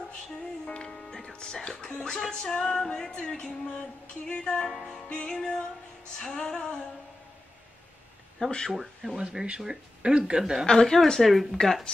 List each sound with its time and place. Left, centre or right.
0.7 s music: left
1.9 s female singing: left
2.2 s music: centre
3.2 s female singing: left
5.3 s music: centre
6.3 s female singing: centre
8.4 s female singing: left
8.7 s speech: centre
10.7 s music: centre